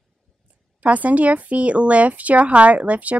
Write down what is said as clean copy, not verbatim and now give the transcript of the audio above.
Press into your feet, lift your heart, lift your